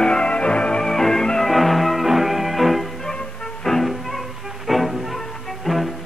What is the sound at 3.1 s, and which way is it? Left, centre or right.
Music, left.